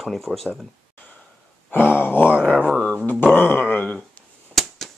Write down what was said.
24/7. Whatever.